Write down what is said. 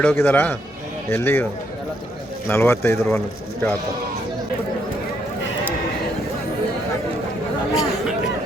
ಹೋಗಿದಾರಾ? ಎಲ್ಲಿ? 45 ರೂಪಾಯಿ ಕೇಳತ್ತ.